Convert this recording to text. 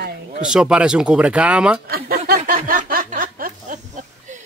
Eso parece un cubrecama.